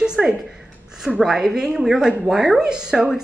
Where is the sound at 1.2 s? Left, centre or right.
Centre.